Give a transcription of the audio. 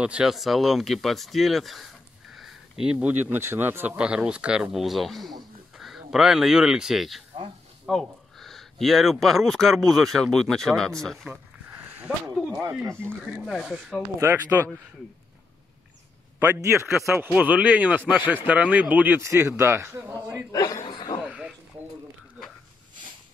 Вот сейчас соломки подстелят, и будет начинаться погрузка арбузов. Правильно, Юрий Алексеевич? Ау. Я говорю, погрузка арбузов сейчас будет начинаться. Конечно. Да тут видите, ни хрена, это соломка. Так что поддержка совхозу Ленина с нашей стороны будет всегда.